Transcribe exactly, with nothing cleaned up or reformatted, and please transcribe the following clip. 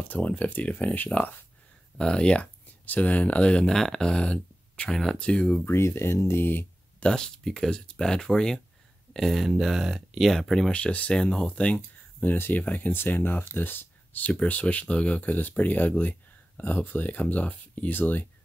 To one fifty to finish it off. Uh, yeah, so then other than that, uh, try not to breathe in the dust because it's bad for you. And uh, yeah, pretty much just sand the whole thing. I'm gonna see if I can sand off this Super Switch logo because it's pretty ugly. Uh, hopefully it comes off easily.